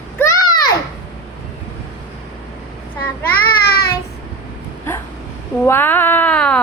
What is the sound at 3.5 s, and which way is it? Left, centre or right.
Child singing, left.